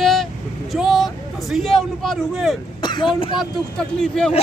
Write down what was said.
जो तसीहे उन पर हुए, जो उन पर दुख तकलीफें हुई।